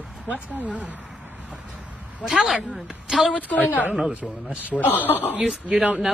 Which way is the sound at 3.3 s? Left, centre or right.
Left.